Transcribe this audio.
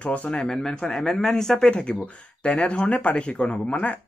চনৰ এমেণ্ডমেণ্টখন এমেণ্ডমেণ্ট হিচাপেই থাকিব, তেনেধৰণে প্ৰাদেশিকৰণ হ'ব। মানে।